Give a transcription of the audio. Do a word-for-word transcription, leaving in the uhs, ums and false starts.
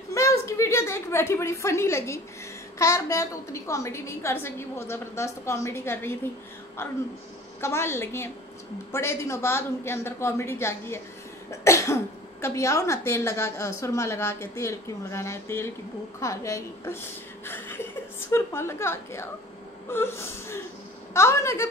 मैं उसकी वीडियो देख बैठी, बड़ी फनी लगी। खैर मैं तो उतनी कॉमेडी नहीं कर सकी, वो ज़बरदस्त कॉमेडी कर रही थी और कमाल लगी है। बड़े दिनों बाद उनके अंदर कॉमेडी जागी है। कभी आओ ना तेल लगा, सुरमा लगा के, तेल क्यों लगाना है, तेल की भूख खा जाएगी। सुरमा लगा के आओ, आओ ना कभी।